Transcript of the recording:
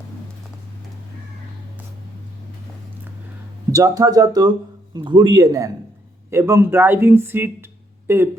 যথাযথ ঘুরিয়ে নেন এবং ড্রাইভিং সিটে।